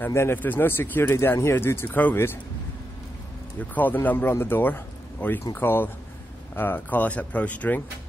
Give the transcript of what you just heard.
And then if there's no security down here due to COVID, you call the number on the door, or you can call us at ProString.